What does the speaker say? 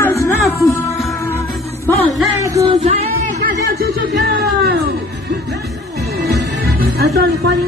Os nossos bonecos. Aê, cadê o Tchutchucão? Antônio, pode.